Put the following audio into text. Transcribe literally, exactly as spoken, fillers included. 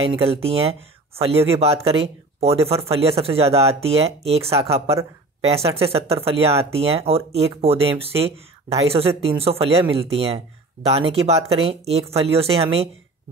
निकलती हैं। फलियों की बात करें, पौधे पर फलियां सबसे ज़्यादा आती है। एक शाखा पर पैंसठ से सत्तर फलियां आती हैं और एक पौधे से ढाई सौ से तीन सौ फलियां मिलती हैं। दाने की बात करें, एक फलियों से हमें।